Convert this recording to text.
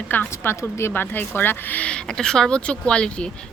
কাঁচ পাথর দিয়ে বাধাই করা একটা সর্বোচ্চ কোয়ালিটি।